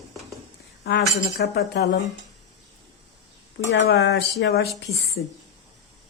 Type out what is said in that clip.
Ağzını kapatalım. Bu yavaş yavaş pişsin.